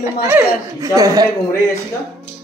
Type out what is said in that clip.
Master. क्या करके घूम रही है ऐसी का?